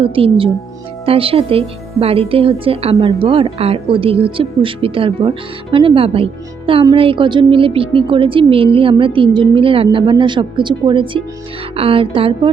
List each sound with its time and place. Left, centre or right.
0.0 s speech: right